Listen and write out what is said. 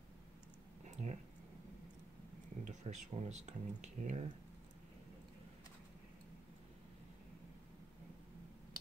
Yeah, the first one is coming here.